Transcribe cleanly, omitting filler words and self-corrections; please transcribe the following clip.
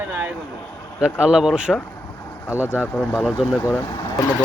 যাক, আল্লাহ ভরসা, আল্লাহ যা করেন ভালোর জন্য করেন।